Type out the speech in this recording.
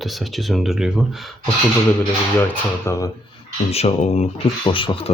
8 hündürlüyü var. Bax burada da belə bir yay çardağı inşa olunubdur. Boş vaxt.